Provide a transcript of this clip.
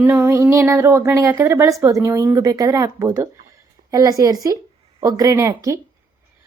ಇನ್ನೇನಾದರೂ ಒಗ್ಗರಣೆಗೆ ಹಾಕಿದ್ರೆ ಬಳಸ್ಬೋದು ನೀವು, ಇಂಗು ಬೇಕಾದರೆ ಹಾಕ್ಬೋದು. ಎಲ್ಲ ಸೇರಿಸಿ ಒಗ್ಗರಣೆ ಹಾಕಿ.